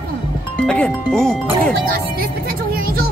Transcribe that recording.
Again. Ooh, again. Oh my gosh, there's potential here, Angel.